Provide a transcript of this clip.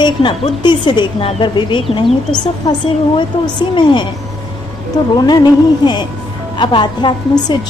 देखना, बुद्धि से देखना। अगर विवेक नहीं तो सब फंसे हुए तो उसी में है, तो रोना नहीं है। अब आध्यात्म से।